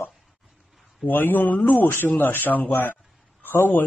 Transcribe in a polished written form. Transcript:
我用禄生的伤官和我。